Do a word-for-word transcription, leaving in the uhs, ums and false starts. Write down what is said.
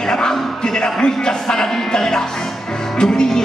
El amante de la agüita saladita de las tuberías.